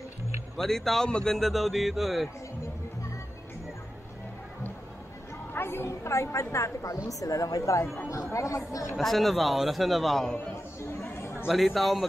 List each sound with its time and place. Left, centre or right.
0.6 s speech: centre
5.5 s speech: left
7.1 s speech: left
8.1 s speech: left
8.9 s speech: centre
10.5 s a sound: left
11.4 s speech: centre